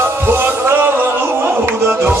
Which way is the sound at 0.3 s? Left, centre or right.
Right.